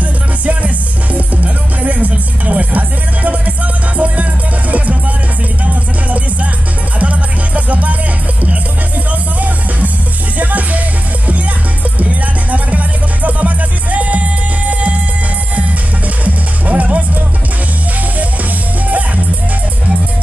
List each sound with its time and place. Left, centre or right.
1.1 s music: right
4.0 s music: right
10.4 s music: right
12.0 s music: right
16.3 s music: right
18.9 s music: right